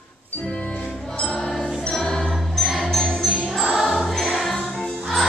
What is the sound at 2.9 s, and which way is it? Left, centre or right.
Jingle bell, centre.